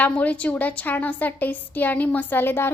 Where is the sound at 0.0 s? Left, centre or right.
Left.